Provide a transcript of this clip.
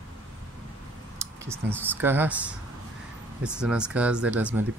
Aquí están sus cajas. Estas son las cajas de las.